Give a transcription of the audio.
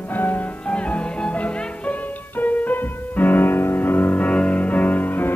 (no speech)